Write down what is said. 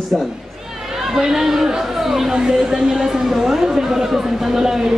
Están? Buenas noches, mi nombre es Daniela Sandoval, vengo representando la vereda.